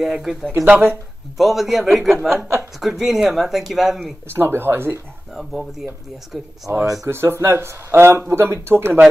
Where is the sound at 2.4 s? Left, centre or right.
Right.